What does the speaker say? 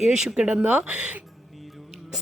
യേശു കിടന്ന.